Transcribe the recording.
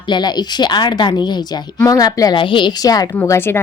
आपल्याला 108 दाणे घ्यायचे आहे. मग आपल्याला हे 108 मुगाचे दाणे.